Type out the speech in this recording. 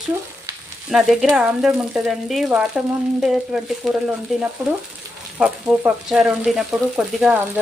నా దగ్గర ఆముదం ఉంటుందండి. వాతం ఉండేటువంటి కూరలు వండినప్పుడు, పప్పు పప్పుచారు వండినప్పుడు కొద్దిగా ఆముదం.